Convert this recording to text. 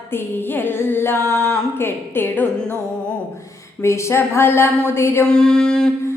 തീയെല്ലാം കെട്ടിടുന്നു. വിഷഫലമുതിരും.